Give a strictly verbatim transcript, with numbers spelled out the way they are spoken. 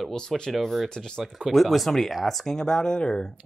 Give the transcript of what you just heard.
But we'll switch it over to just like a quick thought. Was somebody asking about it or?